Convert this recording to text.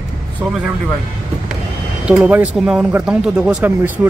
100 में 75। तो लो भाई इसको मैं ऑन करता हूँ तो देखो इसका स्पीड।